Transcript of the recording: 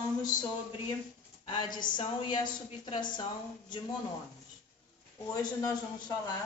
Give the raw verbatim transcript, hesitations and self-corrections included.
Sobre a adição e a subtração de monômios. Hoje nós vamos falar